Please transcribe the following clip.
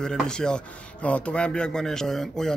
Viszi a továbbiakban, és olyan.